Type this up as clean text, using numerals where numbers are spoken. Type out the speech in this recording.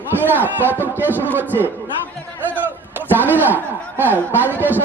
কিরা প্রথম কে শুরু করছে? জামিলা। হ্যাঁ, বালিকা।